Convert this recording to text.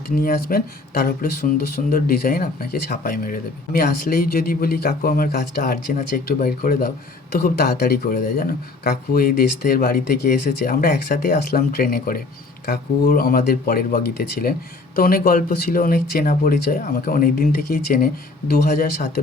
নিয়ে আসবেন, তার উপরে সুন্দর সুন্দর ডিজাইন আপনাকে ছাপাই মেরে দেবে। আমি আসলেই যদি বলি কাকু আমার কাজটা আর্জেন্ট আছে একটু বাইর করে দাও, তো খুব তাড়াতাড়ি করে দেয় জানো। কাকু এই দেশ থেকে বাড়ি থেকে এসেছে, আমরা একসাথেই আসলাম ট্রেনে করে। কাকু আমাদের পরের বগিতে ছিলেন। তো অনেক গল্প ছিল, অনেক চেনা পরিচয়, আমাকে অনেক দিন থেকেই চেনে। 2017।